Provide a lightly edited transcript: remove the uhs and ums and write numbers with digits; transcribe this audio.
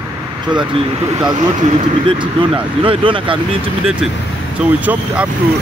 So that it does not intimidate donors. You know, a donor can be intimidated. So we chopped up to